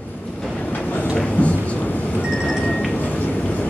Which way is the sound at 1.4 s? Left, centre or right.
Left.